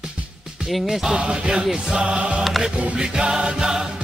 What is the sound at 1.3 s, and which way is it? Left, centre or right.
Music, right.